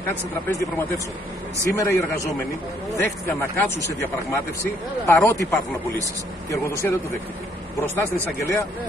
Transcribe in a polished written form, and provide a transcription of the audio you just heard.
Κάτσει σε τραπέζι διαπραγματεύσεων. Σήμερα οι εργαζόμενοι δέχτηκαν να κάτσουν σε διαπραγμάτευση παρότι υπάρχουν απολύσεις. Και η εργοδοσία δεν το δέχτηκε. Μπροστά στην εισαγγελέα.